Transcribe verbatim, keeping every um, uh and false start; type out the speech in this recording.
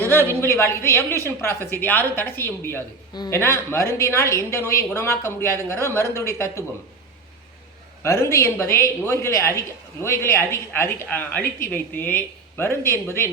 இதுதான் விண்வெளி வாழ். இது எவல்யூஷன் ப்ராசஸ். இது யாரும் தடை செய்ய முடியாது. ஏன்னா மருந்தினால் எந்த நோயையும் குணமாக்க முடியாதுங்கிறது மருந்துடைய தத்துவம். மருந்து என்பதை நோய்களை அதிக நோய்களை அதிக அதிக அழுத்தி வைத்து மருந்து என்பதை.